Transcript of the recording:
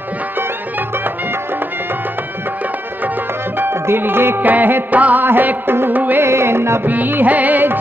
दिल ये कहता है कुएं नबी है।